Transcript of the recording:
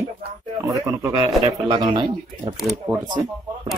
আমাদের কোনো প্রকার অ্যাডাপ্টার লাগানো নাই, অ্যাডাপ্টারের পোর্ট আছে।